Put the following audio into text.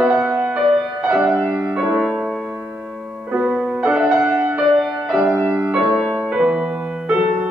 (no speech)